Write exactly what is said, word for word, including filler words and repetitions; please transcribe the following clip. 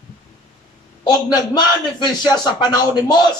Og nagmanifest siya sa panahon ni Moses.